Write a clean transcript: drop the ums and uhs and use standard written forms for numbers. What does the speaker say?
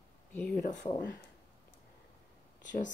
Beautiful. Just